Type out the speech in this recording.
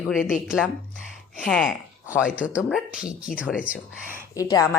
ঘুরে দেখলাম। হ্যাঁ, হয়তো তোমরা ঠিকই ধরেছ, এটা আমার।